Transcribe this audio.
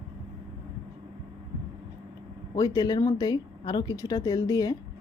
ওই তেলের মধ্যেই আরও কিছুটা তেল দিয়ে।